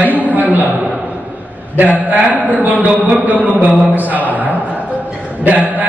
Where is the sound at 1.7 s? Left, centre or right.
Right.